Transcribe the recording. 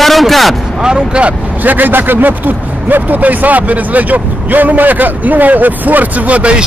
Aruncat. Aruncat. Și că dacă nu a putut ei să apere, înțelegi? Eu numai că numai o forță văd aici.